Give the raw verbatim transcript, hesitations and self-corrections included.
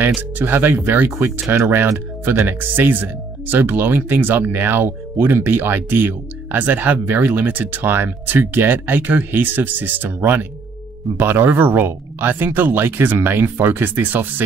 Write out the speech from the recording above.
To have a very quick turnaround for the next season, so blowing things up now wouldn't be ideal, as they'd have very limited time to get a cohesive system running. But overall, I think the Lakers' main focus this offseason